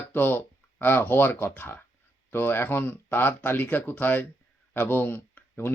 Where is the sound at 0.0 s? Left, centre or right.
Left.